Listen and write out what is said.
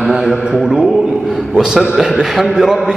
يقولون وسبح بحمد ربك.